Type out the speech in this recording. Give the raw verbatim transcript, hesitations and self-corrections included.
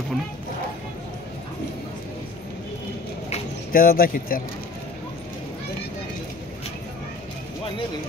त्याला दाखव त्याला.